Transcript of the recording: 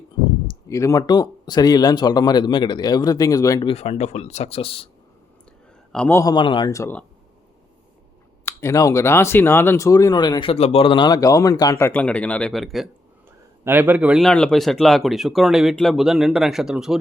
இது மட்டும் சரியில்லைன்னு சொல்கிற மாதிரி எதுவுமே கிடையாது. Everything is going to be wonderful success. அமோகமான நாள்னு சொல்லலாம். ஏன்னா உங்கள் ராசிநாதன் சூரியனுடைய நட்சத்திரத்தில் போகிறதுனால கவர்மெண்ட் கான்ட்ராக்ட்லாம் கிடைக்கும் நிறைய பேருக்கு. நிறைய பேருக்கு வெளிநாட்டில் போய் செட்டில் ஆகக்கூடிய சுக்கிரனுடைய வீட்டில் புதன் நின்ற நட்சத்திரம் சூரியன்.